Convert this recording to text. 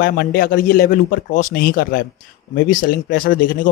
By Monday अगर ये level ऊपर क्रॉस नहीं कर रहा है, may be selling pressure देखने को।